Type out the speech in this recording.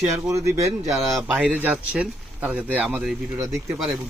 Share করে দিবেন, যারা বাইরে যাচ্ছেন তারা যাতে আমাদের এই ভিডিওটা দেখতে পারে এবং।